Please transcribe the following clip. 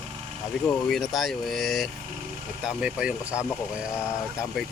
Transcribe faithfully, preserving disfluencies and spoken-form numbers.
Sabi ko, uwi na tayo eh. Nagtambay pa yung kasama ko kaya tambay.